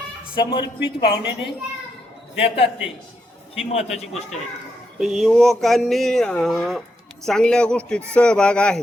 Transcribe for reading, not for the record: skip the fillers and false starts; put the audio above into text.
समर्पित भावनेने देतात ते, ही महत्त्वाची गोष्ट आहे. युवकांनी चांगल्या गोष्टीत सहभाग आहे.